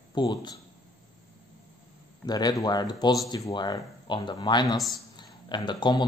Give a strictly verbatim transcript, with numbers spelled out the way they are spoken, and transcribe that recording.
Put the red wire, the positive wire, on the minus and the common